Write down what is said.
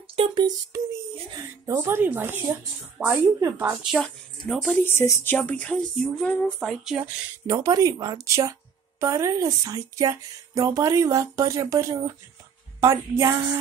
The bitch, please. Nobody likes ya. Why you here about ya? Nobody says ya because you ever fight ya. Nobody wants ya. But in a sight ya. Nobody left but ya.